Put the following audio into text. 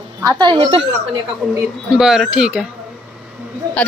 आता हे तर आपण एका कुंडीत. बरं, ठीक आहे.